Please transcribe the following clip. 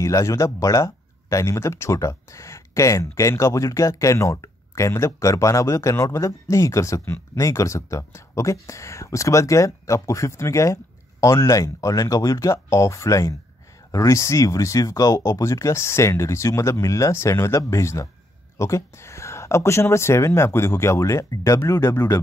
Large मतलब बड़ा, tiny मतलब छोटा। Can, can का अपोजिट क्या है? Can not. Can मतलब कर पाना बोले, can not मतलब नहीं कर सकता, नहीं कर सकता। ओके, उसके बाद क्या है आपको फिफ्थ में क्या है? ऑनलाइन। ऑनलाइन का अपोजिट क्या? Offline. Receive, receive का अपोजिट क्या? सेंड। रिसीव मतलब मिलना, सेंड मतलब भेजना। ओके, अब क्वेश्चन नंबर 7 में आपको देखो क्या बोले, WWW।